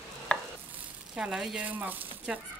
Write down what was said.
ចាឥឡូវយើងមកចិត។